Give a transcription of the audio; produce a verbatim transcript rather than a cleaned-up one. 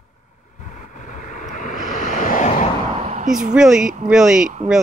He's really, really, really